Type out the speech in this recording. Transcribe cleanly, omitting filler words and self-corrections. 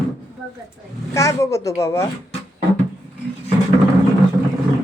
बघतोय. काय बघतो बाबा?